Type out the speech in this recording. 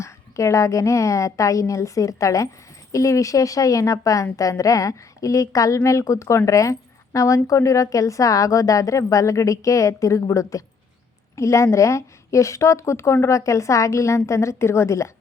ಕೆಳಗೇನೆ ತಾಯಿ ನೆಲೆಸಿರ್ತಾಳೆ. ಇಲ್ಲಿ ವಿಶೇಷ ಏನಪ್ಪ ಅಂತಂದರೆ, ಇಲ್ಲಿ ಕಲ್ಲು ಮೇಲೆ ಕೂತ್ಕೊಂಡ್ರೆ ನಾವು ಅಂದ್ಕೊಂಡಿರೋ ಕೆಲಸ ಆಗೋದಾದರೆ ಬಲಗಡೆಗೆ ತಿರುಗಿಬಿಡುತ್ತೆ. ಇಲ್ಲಾಂದರೆ ಎಷ್ಟೊತ್ತು ಕೂತ್ಕೊಂಡ್ರು ಆ ಕೆಲಸ ಆಗಲಿಲ್ಲ ಅಂತಂದರೆ ತಿರುಗೋದಿಲ್ಲ.